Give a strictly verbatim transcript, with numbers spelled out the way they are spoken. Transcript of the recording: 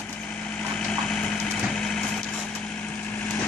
(no speech)